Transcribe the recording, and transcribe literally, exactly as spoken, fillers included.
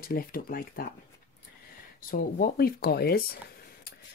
To lift up like that. So what we've got is